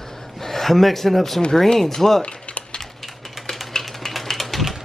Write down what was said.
I'm mixing up some greens, look.